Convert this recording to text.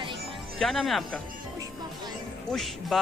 क्या नाम है आपका? उशबा।